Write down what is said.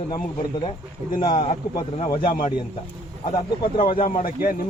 ನಮಗೆ ಬರ್ತದೆ, ಇದನ್ನ ಹಕ್ಕುಪತ್ರನ ವಜಾ ಮಾಡಿ ಅಂತ. ಅದು ಹಕ್ಕುಪತ್ರ ವಜಾ ಮಾಡೋಕ್ಕೆ ನಿಮ್ಮ.